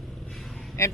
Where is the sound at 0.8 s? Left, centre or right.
Left.